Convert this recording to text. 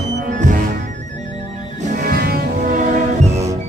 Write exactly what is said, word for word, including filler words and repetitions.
(no speech)